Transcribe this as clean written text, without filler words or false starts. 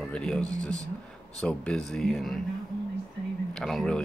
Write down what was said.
Videos. It's just so busy and I don't really.